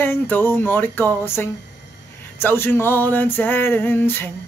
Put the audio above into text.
聽到我的歌聲，就算我倆這戀情。